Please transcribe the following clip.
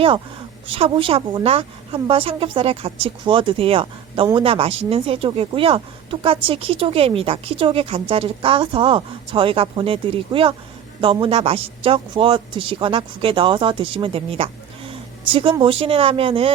샤브샤브나 한번 삼겹살에 같이 구워 드세요. 너무나 맛있는 새조개고요. 똑같이 키조개입니다. 키조개 간자를 까서 저희가 보내드리고요. 너무나 맛있죠? 구워 드시거나 국에 넣어서 드시면 됩니다. 지금 보시는 화면은